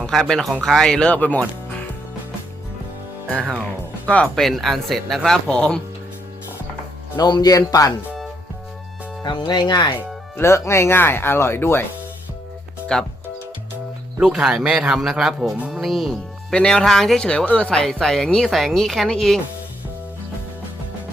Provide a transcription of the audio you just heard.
ของใครเป็นของใครเลอะไปหมด อ้าวก็เป็นอันเสร็จนะครับผม นมเย็นปั่น ทำง่ายๆ เลอะง่ายๆ อร่อยด้วย กับ ลูกถ่ายแม่ทำนะครับผมนี่เป็นแนวทางเฉยๆว่าเออใส่อย่างนี้ใส่อย่างนี้แค่นี้เอง